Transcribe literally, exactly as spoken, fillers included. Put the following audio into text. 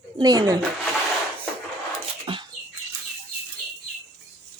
นี่นี่